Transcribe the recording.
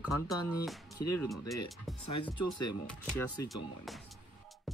簡単に切れるので、サイズ調整もしやすいと思います。